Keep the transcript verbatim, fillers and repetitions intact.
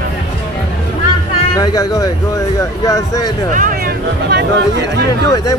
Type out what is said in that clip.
No, you gotta go ahead. Go ahead. You gotta, you gotta say it now. No, you, you didn't do it. They